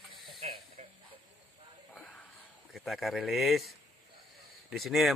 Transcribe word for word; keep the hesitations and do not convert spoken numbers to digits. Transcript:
Kita akan rilis. Di sini.